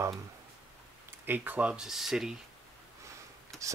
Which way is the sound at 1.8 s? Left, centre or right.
Centre.